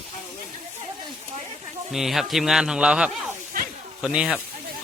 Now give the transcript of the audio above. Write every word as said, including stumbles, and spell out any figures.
นี่ครับทีมงานของเราครับ คนนี้ครับ